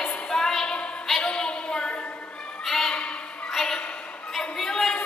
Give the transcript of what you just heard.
By Idle No More, and I realized.